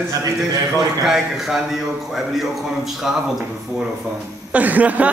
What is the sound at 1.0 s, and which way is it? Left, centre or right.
A man's voice, centre.